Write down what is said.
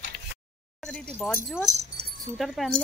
लग रही थी बहुत जोर, स्वेटर पहन लो।